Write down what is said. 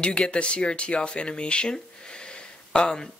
Do get the CRT off animation.